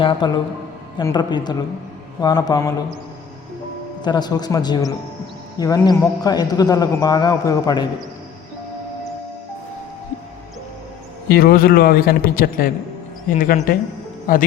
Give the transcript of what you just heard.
చేపలు, ఎండ్రపీతలు, వానపాములు, ఇతర సూక్ష్మజీవులు ఇవన్నీ మొక్క ఎదుగుదలకు బాగా ఉపయోగపడేవి. ఈ రోజుల్లో అవి కనిపించట్లేదు. ఎందుకంటే.